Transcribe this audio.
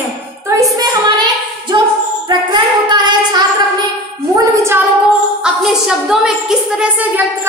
तो इसमें हमारे जो प्रकरण होता है, छात्र अपने मूल विचारों को अपने शब्दों में किस तरह से व्यक्त।